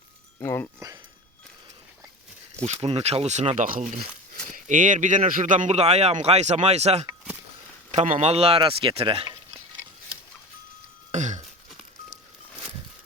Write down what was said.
Lan kuşburnu çalısına takıldım. Eğer bir tane şuradan burada ayağım kaysa maysa tamam, Allah'a rast getire.